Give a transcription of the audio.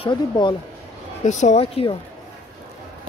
Show de bola. Pessoal, aqui, ó.